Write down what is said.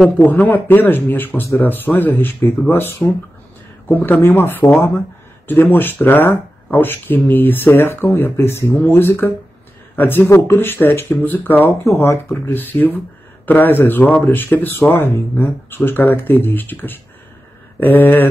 Compor não apenas minhas considerações a respeito do assunto, como também uma forma de demonstrar aos que me cercam e apreciam música a desenvoltura estética e musical que o rock progressivo traz às obras que absorvem, né, suas características.